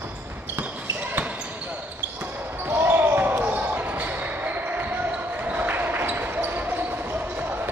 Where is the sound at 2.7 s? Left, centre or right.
Right.